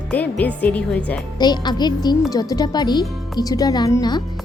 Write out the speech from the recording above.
বেশ দেরি হয়ে যায়। তাই আগের দিন যতটা পারি কিছুটা রান্না।